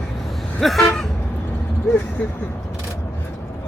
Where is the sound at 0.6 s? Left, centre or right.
Centre.